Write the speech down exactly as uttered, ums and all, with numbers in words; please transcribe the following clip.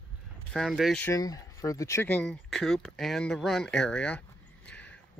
Foundation for the chicken coop and the run area.